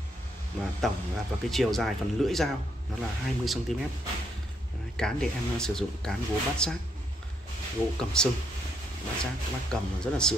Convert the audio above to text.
Và tổng và cái chiều dài phần lưỡi dao nó là 20 cm. Cán để em sử dụng cán gỗ bát giác, gỗ cẩm sừng, bát giác các bác cầm rất là sướng.